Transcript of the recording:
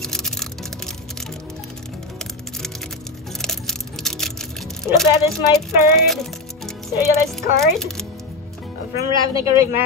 That is my third serialized card from Ravnica.